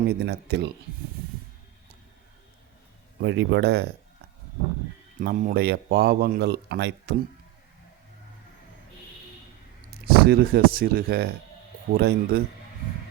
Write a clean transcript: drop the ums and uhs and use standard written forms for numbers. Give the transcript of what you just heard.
தினத்தில் வழிபட நம்முடைய பாவங்கள் அனைத்தும் சிறுக சிறுக குறைந்து.